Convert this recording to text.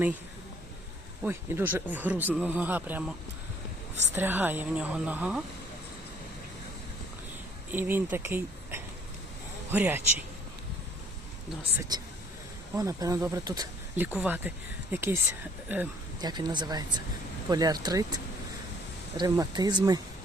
Ой, і дуже вгрузна нога прямо встрягає в нього нога. І він такий горячий. Досить. О, напевно, добре тут лікувати якийсь, як він називається, поліартрит, ревматизми.